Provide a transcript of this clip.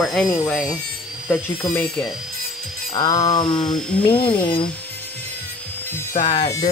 Anyway that you can make it. Meaning that there